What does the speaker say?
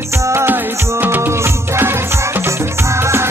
Go.